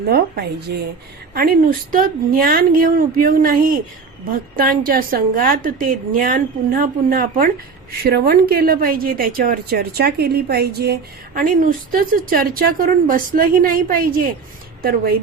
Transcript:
पाहिजे. आणि नुसतं ज्ञान घेऊन उपयोग नाही, भक्तांच्या संघात ते ज्ञान पुन्हा पुन्हा आपण श्रवण केलं पाहिजे, त्याच्यावर चर्चा केली पाहिजे. आणि नुसतंच चर्चा करून बसलंही नाही पाहिजे, तर.